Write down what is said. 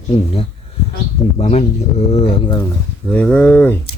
ปรุงนะ ปรุงปลามัน เออ มันก็เลย